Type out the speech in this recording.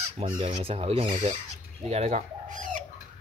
Mình giờ mình sẽ thử cho mọi người xem. Đi ra đây con.